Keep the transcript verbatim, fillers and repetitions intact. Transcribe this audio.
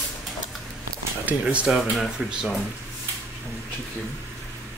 I think we still have in our fridge some, some chicken.